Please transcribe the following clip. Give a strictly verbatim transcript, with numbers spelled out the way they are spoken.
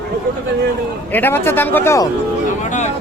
এটা বাচ্চার দাম কত?